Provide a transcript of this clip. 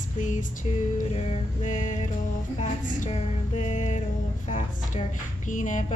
Please tutor, little faster, little faster. Peanut.